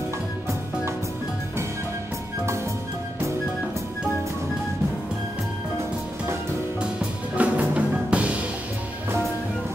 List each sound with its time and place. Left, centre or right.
7.3 s music: right